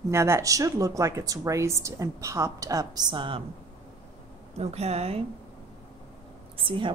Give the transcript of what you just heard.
Now that should look like it's raised and popped up some. Okay. See how